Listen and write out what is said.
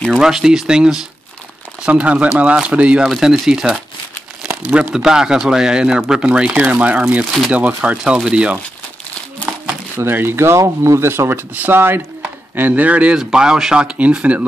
You rush these things. Sometimes, like my last video, you have a tendency to rip the back. That's what I ended up ripping right here in my Army of Two Devil Cartel video. So there you go. Move this over to the side. And there it is, BioShock Infinite.